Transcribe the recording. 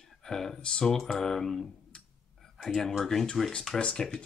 Again, we're going to express capital